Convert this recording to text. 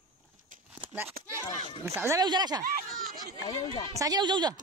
Sabe uza rasa. Saja uza, uza.